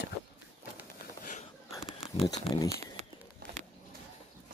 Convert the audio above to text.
នៅថ្ងៃនេះ។